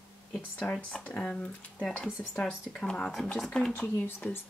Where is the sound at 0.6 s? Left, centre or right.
Left.